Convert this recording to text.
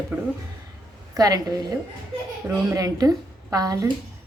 ఇప్పుడు current bill, room rent, పాలు.